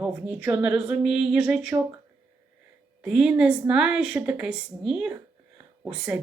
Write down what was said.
Нічого не розуміє їжачок. Ти не знаєш, що таке сніг? Усе.